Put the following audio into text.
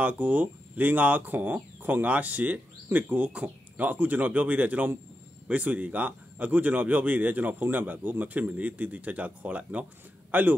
9 5 9 9 5 8 2 9 9နော်။အခုကျွန်တော်ပြောပေးတဲ့ကျွန်တော်မိတ်ဆွေတွေကအခုကျွန်တော်ပြောပေးတယ်ကျွန်တော်ဖုန်းနံပါတ်ကိုမဖြစ်မနေတည်တည်ချာချာခေါ်လိုက်နော်။အဲ့လို။